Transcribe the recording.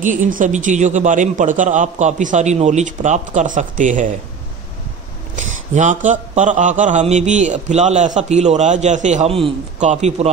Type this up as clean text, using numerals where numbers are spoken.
इन सभी चीज़ों के बारे में पढ़कर आप काफ़ी सारी नॉलेज प्राप्त कर सकते हैं। यहाँ पर आकर हमें भी फिलहाल ऐसा फील हो रहा है जैसे हम काफ़ी पुराने।